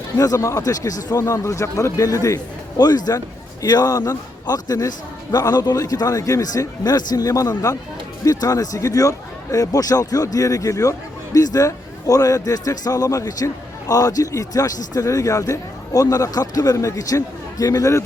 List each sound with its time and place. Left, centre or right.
0.2 s speech: left
2.0 s speech: left